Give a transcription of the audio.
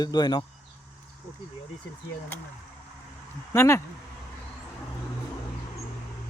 ลึกด้วยเนาะ พวกที่เหลือดีเซนเซียนะ นั่นน่ะ